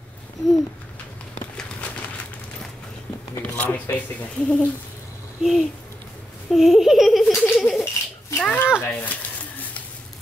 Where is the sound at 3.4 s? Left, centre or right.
Left.